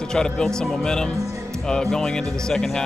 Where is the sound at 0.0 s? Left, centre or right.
Centre.